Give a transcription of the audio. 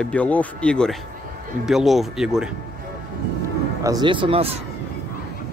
Белов Игорь. Белов Игорь. А здесь у нас.